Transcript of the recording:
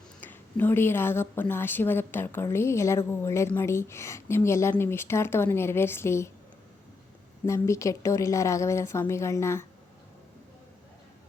ನೋಡಿ, ರಾಘಪ್ಪನ ಆಶೀರ್ವಾದ ತಡ್ಕೊಳ್ಳಿ, ಎಲ್ಲರಿಗೂ ಒಳ್ಳೇದು ಮಾಡಿ, ನಿಮಗೆಲ್ಲರೂ ನಿಮ್ಮ ಇಷ್ಟಾರ್ಥವನ್ನು ನೆರವೇರಿಸಲಿ. ನಂಬಿ ಕೆಟ್ಟೋರಿಲ್ಲ ರಾಘವೇಂದ್ರ ಸ್ವಾಮಿಗಳನ್ನ.